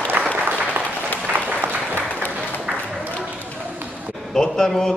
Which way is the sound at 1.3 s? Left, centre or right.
Right.